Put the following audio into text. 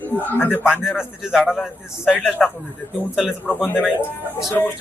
आणि ते फांद्या रस्त्याच्या झाडाला ते साईडलाच टाकून देते, ते उचलण्याचा प्रबंध नाही. दुसरी गोष्ट.